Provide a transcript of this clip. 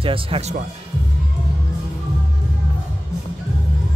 Yes, hack squat.